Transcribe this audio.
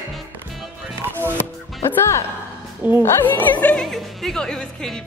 What's up? They go, it was Katy.